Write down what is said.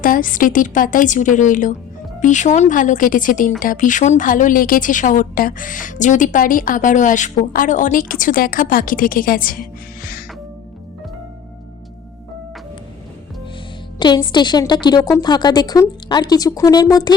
স্মৃতির পাতায় জুড়ে রইল। ভীষণ ভালো কেটেছে দিনটা, ভীষণ ভালো লেগেছে শহরটা। যদি পারি আবারও আসবো, আরও অনেক কিছু দেখা বাকি থেকে গেছে। ট্রেন স্টেশনটা কীরকম ফাঁকা দেখুন, আর কিছুক্ষণের মধ্যে।